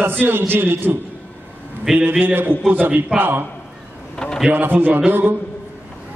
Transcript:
Sio injili tu, vile vile kukuza vipawa vya wanafunzi wadogo.